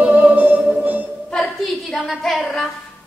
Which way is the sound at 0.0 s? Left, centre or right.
Right.